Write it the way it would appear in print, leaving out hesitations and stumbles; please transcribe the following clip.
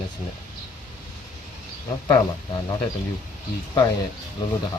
စနစ်နော်ပန့်ပါဒါနောက်ထပ်တစ်မျိုးဒီပန့်ရဲ့လုံးလုံးတဟာ။